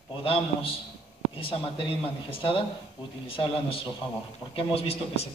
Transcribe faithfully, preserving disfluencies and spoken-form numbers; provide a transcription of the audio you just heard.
Podamos esa materia manifestada utilizarla a nuestro favor, porque hemos visto que se